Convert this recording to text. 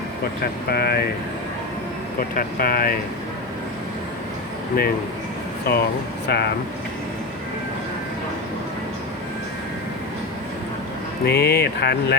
กดถัดไป กดถัดไป 1 2 3นี่ทันแล้